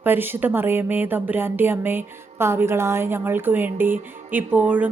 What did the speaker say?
പരിശുദ്ധ മറിയമേ, തമ്പുരാന്റെ അമ്മേ, പാപികളായ ഞങ്ങൾക്ക് വേണ്ടി ഇപ്പോഴും.